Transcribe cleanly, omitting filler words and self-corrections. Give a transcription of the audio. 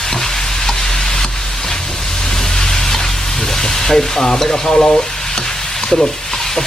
นี่นะครับให้ใบกะเพราเรา สลด